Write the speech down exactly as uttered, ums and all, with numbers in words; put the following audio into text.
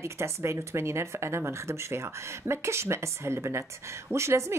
هذيك تاع سبعين و ثمانين الف أنا ما نخدمش فيها. ما كاش ما أسهل البنات. واش لازم؟